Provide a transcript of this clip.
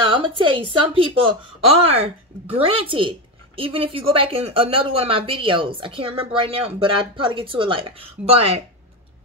I'm going to tell you, some people are granted, even if you go back in another one of my videos, I can't remember right now, but I probably get to it later. But